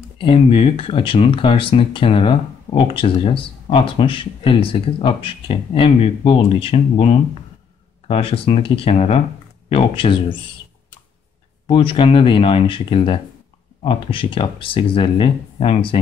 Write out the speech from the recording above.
En büyük açının karşısındaki kenara ok çizeceğiz. 60, 58, 62. En büyük bu olduğu için bunun karşısındaki kenara bir ok çiziyoruz. Bu üçgende de yine aynı şekilde 62, 68, 50. Hangisi